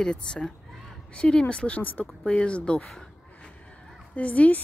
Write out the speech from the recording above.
Все время слышен стук поездов. Здесь.